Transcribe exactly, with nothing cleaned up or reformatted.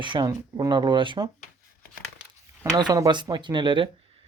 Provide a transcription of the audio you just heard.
Şu an bunlarla uğraşmam. Ondan sonra basit makineleri.